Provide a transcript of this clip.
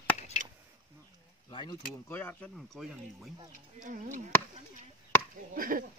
ឡៃនោះជ្រូអង្គុយអត់ចិត្តអង្គុយនៅនេះវិញ។